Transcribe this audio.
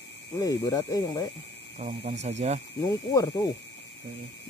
Wih, berat yang baik. Kalamkan saja. Nyungkur tuh.